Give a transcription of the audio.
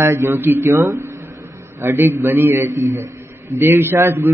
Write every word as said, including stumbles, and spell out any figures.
ज्यों की त्यों अडिग बनी रहती है। देवशास्त्र।